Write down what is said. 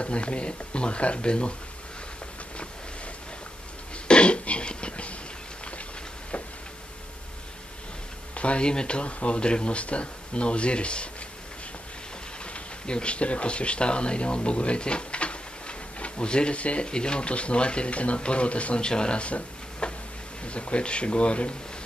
Отгатнахме Махар Бену. Това е името в древността на Озирис. И учителя посвещава на един от боговете. Озирис е един от основателите на първата слънчева раса, за което ще говорим.